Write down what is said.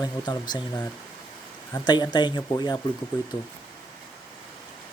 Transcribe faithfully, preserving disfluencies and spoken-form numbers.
Utang loob sa inyo lahat. Antay-antayin nyo po, i-upload ko po ito.